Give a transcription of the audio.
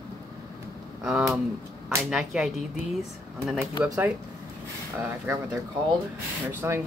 I Nike ID'd these on the Nike website. I forgot what they're called. They're selling.